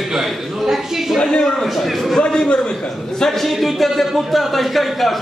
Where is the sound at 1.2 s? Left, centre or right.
Centre.